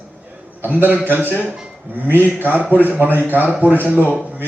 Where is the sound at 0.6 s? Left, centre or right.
Right.